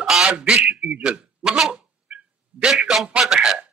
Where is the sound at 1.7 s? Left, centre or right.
Centre.